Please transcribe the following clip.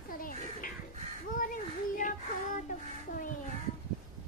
What we are called the plant.